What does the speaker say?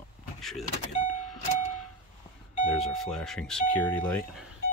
Let me show you that again. There's our flashing security light.